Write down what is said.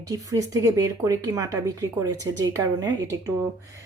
Deep fridge থেকে বের করে কিমাটা বিক্রি করেছে, যেই কারণে এটা একটু।